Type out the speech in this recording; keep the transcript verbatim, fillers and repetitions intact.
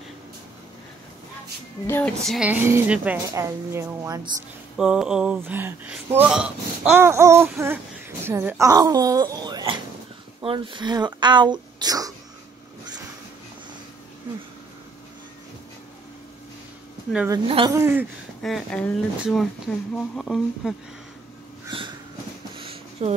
No teddy bear and once fall over, whoa, all over, all over. One fell out. Never know, and it's one all over. So.